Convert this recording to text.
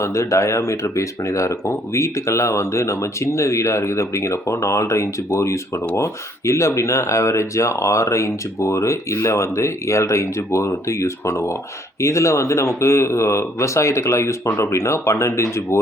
வந்து diameter base பண்ணி தான் இருக்கும். வீட்டுக்கெல்லாம் வந்து நம்ம சின்ன வீடாக இருக்குது அப்படிங்கிறப்போ 4.5 இன்ச்சு போர் யூஸ் பண்ணுவோம். இல்லை அப்படின்னா ஆவரேஜாக 6.5 இன்ச்சு போரு, இல்லை வந்து 7.5 இன்ச்சு போர் வந்து யூஸ் பண்ணுவோம். இதில் வந்து நமக்கு விவசாயத்துக்கெல்லாம் யூஸ் பண்ணுறோம் அப்படின்னா 12 இன்ச்சு போர்.